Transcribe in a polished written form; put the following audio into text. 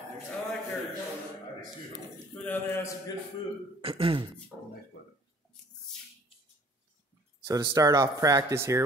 I like Arizona. Go down there and have some good food. So to start off practice here,